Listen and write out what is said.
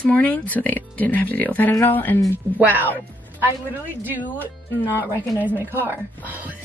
Morning, so they didn't have to deal with that at all. And wow, I literally do not recognize my car. Oh, this